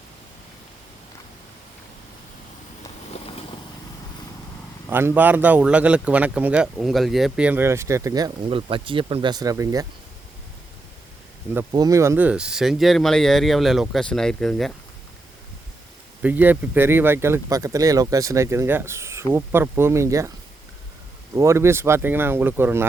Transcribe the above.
அன்பார்ந்த உள்ளங்களுக்கு வணக்கம்ங்க. உங்கள் ஏபிஎன் ரியல் எஸ்டேட்டுங்க. உங்கள் பச்சையப்பன் பேசுகிறேன் அப்படிங்க. இந்த பூமி வந்து செஞ்சேரி மலை ஏரியாவில் லொக்கேஷன் ஆகிருக்குதுங்க. பிஏபி பெரிய வாய்க்காலுக்கு பக்கத்துலேயே லொக்கேஷன் ஆகிருக்குதுங்க. சூப்பர் பூமிங்க. ரோடு பீஸ் பார்த்தீங்கன்னா உங்களுக்கு ஒரு